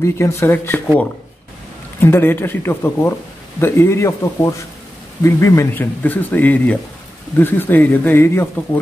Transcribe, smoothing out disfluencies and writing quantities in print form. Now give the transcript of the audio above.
We can select a core. In the datasheet of the core, the area of the core will be mentioned. This is the area. This is the area. The area of the core.